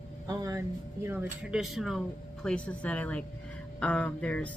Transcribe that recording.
On, you know, the traditional places that I like, there's